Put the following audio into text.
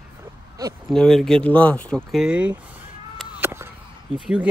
Never get lost, okay? If you